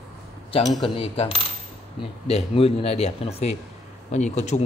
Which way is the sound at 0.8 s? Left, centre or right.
Left.